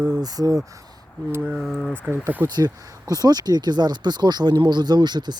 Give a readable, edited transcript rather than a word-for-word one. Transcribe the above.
Скажімо так, оці кусочки, які зараз при скошуванні можуть залишитися.